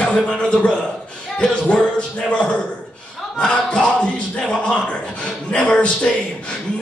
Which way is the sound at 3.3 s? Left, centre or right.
Centre.